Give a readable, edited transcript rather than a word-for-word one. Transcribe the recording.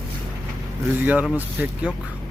Rüzgarımız pek yok.